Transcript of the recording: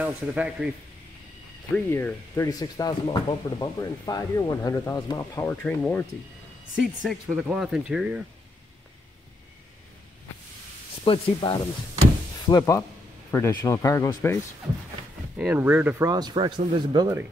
To the factory, 3-year, 36,000 mile bumper to bumper, and 5-year, 100,000 mile powertrain warranty. Seat 6 with a cloth interior. Split seat bottoms flip up for additional cargo space, and rear defrost for excellent visibility.